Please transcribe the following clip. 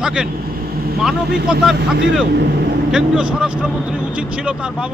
থাকেন, মানবিকতার খাতিরেও কেন্দ্রীয় স্বরাষ্ট্রমন্ত্রী উচিত ছিল তার বাবা।